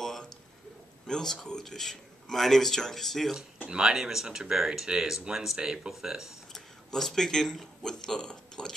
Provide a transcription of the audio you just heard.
Middle School Edition. My name is John Castillo. And my name is Hunter Berry. Today is Wednesday, April 5th. Let's begin with the Pledge.